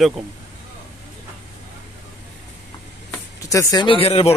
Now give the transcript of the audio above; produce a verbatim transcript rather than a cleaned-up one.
এরকম হচ্ছে সেমি ঘেরের।